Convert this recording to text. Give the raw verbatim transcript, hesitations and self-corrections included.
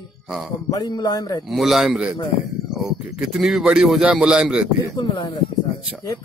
हाँ, और बड़ी मुलायम रहती है। मुलायम रहती है। ओके, कितनी भी बड़ी हो जाए मुलायम रहती है। बिल्कुल मुलायम रहती है। अच्छा। एक।